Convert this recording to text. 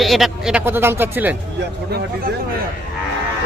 এটা কত দাম চাচ্ছিলেন?